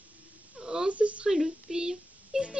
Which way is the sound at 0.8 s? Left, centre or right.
Right.